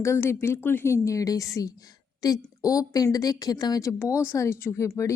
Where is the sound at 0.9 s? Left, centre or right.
Left.